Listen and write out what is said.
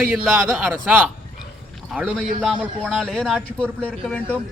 இல்லாத அரசா? ஆளுமை இல்லாமல் போனால் ஏன் ஆட்சி பொறுப்பில் இருக்க வேண்டும்?